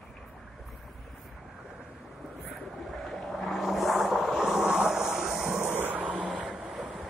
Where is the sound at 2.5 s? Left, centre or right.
Centre.